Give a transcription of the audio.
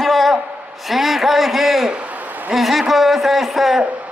市議会議員西区選出。